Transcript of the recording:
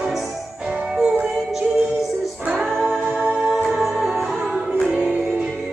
When Jesus found me.